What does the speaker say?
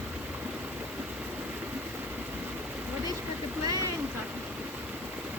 Водичка тепленька.